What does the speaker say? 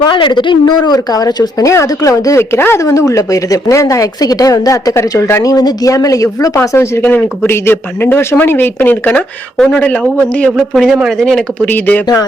வாள் எடுத்துட்டு இன்னொரு ஒரு கவரை சூஸ் பண்ணி அதுக்குள்ள வந்து வைக்கிறா. அது வந்து உள்ள போயிருது. உடனே அந்த எக்ஸ் கிட்ட வந்து அத்தைக்காரி சொல்றா, நீ வந்து தியா மேல எவ்வளவு பாசம் வச்சிருக்கேன்னு எனக்கு புரியுது. 12 வருஷமா நீ வெயிட் பண்ணிருக்கனா உன்னோட லவ் வந்து எவ்வளவு புனிதமானதுன்னு எனக்கு புரியுது. நான்